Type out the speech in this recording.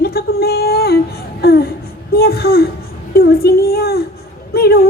นะคะคุณแม่ เออเนี่ยค่ะ ดูสิเนี่ย ไม่รู้